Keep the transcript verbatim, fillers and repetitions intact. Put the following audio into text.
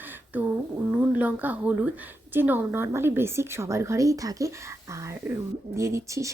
তো নুন, লঙ্কা, হলুদ যে নর্মালি বেসিক সবার ঘরেই থাকে। আর দিয়ে দিচ্ছি।